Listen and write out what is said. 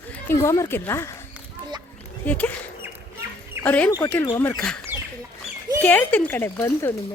ಹಿಂಗೆ ಹೋಮ್ವರ್ಕ್ ಇಲ್ವಾ? ಏಕೆ, ಅವ್ರೇನು ಕೊಟ್ಟಿಲ್ವ ಹೋಮ್ವರ್ಕ? ಕೇಳ್ತೀನಿ ಕಣೆ ಬಂದು ನಿಮ್ಮ.